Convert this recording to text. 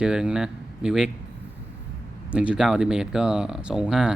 จอนะ MU-X 1.9 Ultimate ก็265